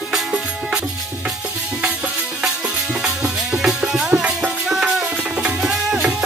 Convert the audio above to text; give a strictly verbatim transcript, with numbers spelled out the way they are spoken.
तुम्हारे द्वार का मैं हूँ।